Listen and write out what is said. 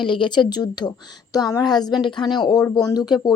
লেগেছে যুদ্ধ। তো আমার হাজব্যান্ড এখানে ওর বন্ধুকে।